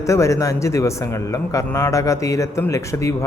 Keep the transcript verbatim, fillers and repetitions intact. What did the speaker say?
വരുന്ന അഞ്ച് ദിവസങ്ങളിലും കർണാടക തീരത്തും ലക്ഷദ്വീപ്.